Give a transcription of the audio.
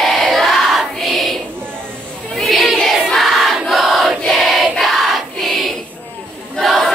Ελάφι, φύγες μάγκο και κάκτη.